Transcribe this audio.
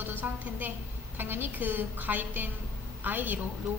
상태인데 당연히 그 가입된 아이디로.